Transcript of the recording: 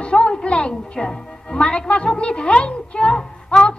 Zo'n kleintje, maar ik was ook niet Heintje. Als